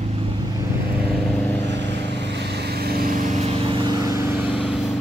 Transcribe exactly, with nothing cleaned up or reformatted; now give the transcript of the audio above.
(no speech)